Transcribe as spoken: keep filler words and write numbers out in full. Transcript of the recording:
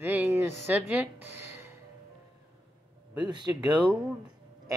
Today's subject, Booster Gold.